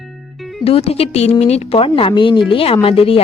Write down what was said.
2 থেকে 3 মিনিট পর নামিয়ে নিলেই আমাদের এই